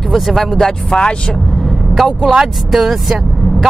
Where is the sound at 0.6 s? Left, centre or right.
Centre.